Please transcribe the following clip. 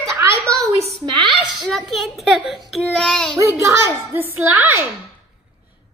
The eyeball we smashed? Look at the slime. Wait, guys, the slime.